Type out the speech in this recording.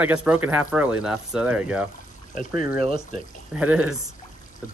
I guess broke in half early enough, so there you go. That's pretty realistic. That is.